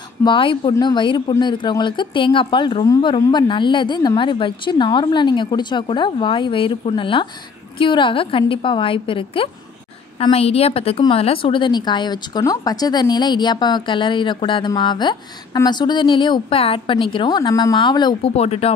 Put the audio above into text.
வாய் புண்ணு வயிறு புண்ணு இருக்கிறவங்களுக்கு தேங்காய் பால் ரொம்ப ரொம்ப நல்லது. இந்த மாதிரி வச்சு நார்மலாக நீங்கள் குடித்தா கூட வாய் வயிறு புண்ணெல்லாம் க்யூராக கண்டிப்பாக வாய்ப்பு இருக்குது. நம்ம இடியாப்பத்துக்கு முதல்ல சுடுதண்ணி காய வச்சுக்கணும். பச்சை தண்ணியில் இடியாப்பம் கிளறிடக்கூடாது மாவு. நம்ம சுடுதண்ணிலேயே உப்பை ஆட் பண்ணிக்கிறோம். நம்ம மாவில் உப்பு போட்டுட்டோம்.